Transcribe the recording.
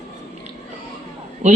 ওই।